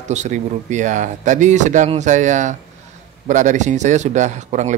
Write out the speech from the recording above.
Rp100.000. Tadi sedang saya berada di sini, saya sudah kurang lebih.